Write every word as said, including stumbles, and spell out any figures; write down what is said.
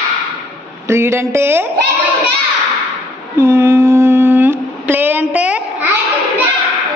Read అంటే? Play అంటే?